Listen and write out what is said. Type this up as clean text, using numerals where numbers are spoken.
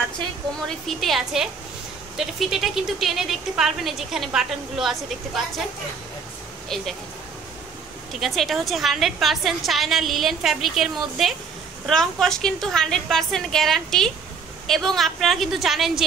আছে, কোমরে ফিতে আছে। তো এটা ফিতেটা কিন্তু টেনে দেখতে পারবেন, যেখানে বাটনগুলো আছে দেখতে পাচ্ছেন, এই দেখেন, ঠিক আছে। এটা হচ্ছে 100% চায়না লিলেন ফ্যাব্রিকের মধ্যে, রং কস কিন্তু 100% গ্যারান্টি। এবং আপনারা কিন্তু জানেন যে।